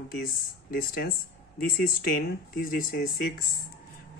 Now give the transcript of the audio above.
This distance, this is 10, this distance is 6.